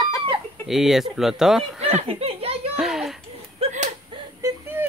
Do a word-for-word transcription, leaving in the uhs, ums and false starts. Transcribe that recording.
Y explotó.